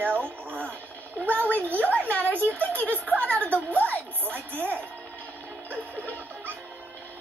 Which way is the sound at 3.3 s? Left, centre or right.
Left.